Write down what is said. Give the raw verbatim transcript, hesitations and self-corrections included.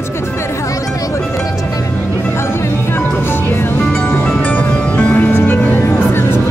Počkať Ferha, ale v pohode. Ale neviem, kam to šiel. Hovorím, že niekde na druhú stranu, že.